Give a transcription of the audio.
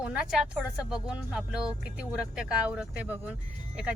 उन्हाच्या आत थोडंसं बघून आपलं किती उरकते का उरकते बघून एका.